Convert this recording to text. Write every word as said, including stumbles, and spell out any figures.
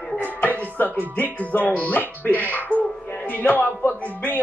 They just sucking dick cause I don't lick bitch. You know I fuck this B.